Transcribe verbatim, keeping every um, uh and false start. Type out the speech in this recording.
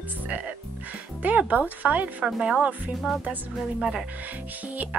They are both fine for male or female, doesn't really matter. He